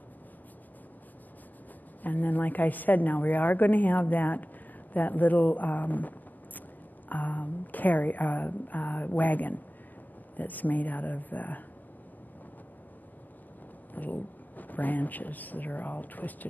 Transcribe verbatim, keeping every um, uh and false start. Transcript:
And then, like I said, now we are gonna have that, that little, um, um, carry, uh, uh, wagon that's made out of, uh, little branches that are all twisted.